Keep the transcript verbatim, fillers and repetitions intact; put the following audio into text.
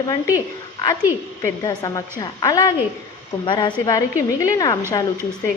వంటి అతి పెద్ద సమస్య. అలాగే కుంభరాశి వారికి మిగిలిన అంశాలు చూస్తే.